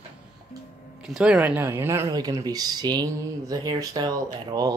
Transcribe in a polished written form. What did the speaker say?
I can tell you right now, you're not really going to be seeing the hairstyle at all.